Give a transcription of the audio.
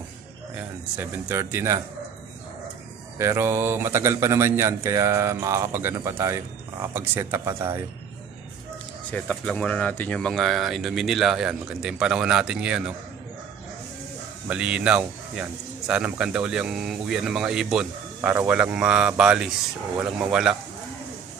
Ayan, 7:30 na. Pero matagal pa naman yan, kaya makakapag ano pa tayo, makakapag-set up pa tayo. Set up lang muna natin yung mga inumin nila. Ayan, maganda yung panahon natin ngayon, no? Malinaw. Ayan, sana maganda uli ang uwian ng mga ibon para walang mabalis o walang mawala.